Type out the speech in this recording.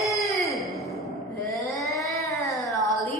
L.